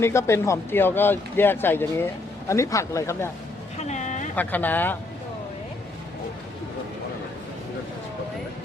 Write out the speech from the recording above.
นี่ก็เป็นหอมเจียวก็แยกใส่อย่างนี้ อันนี้ผักอะไรครับเนี่ย คะน้า ผักคะน้า โดย